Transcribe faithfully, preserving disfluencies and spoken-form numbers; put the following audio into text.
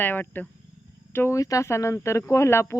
काय वाटतं, चोवीस तासानंतर कोल्हापूर.